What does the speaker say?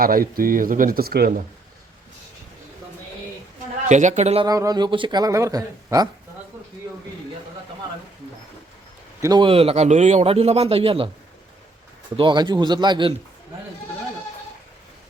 अरे येतोय, ह्याचं गणितच कळना. ह्याच्या कडेला राहून राहून ह्यो पण शिकायला लागला बरं का. हा, तिनं का लय एवढा ढिला बांधा याला, दोघांची हुजत लागेल.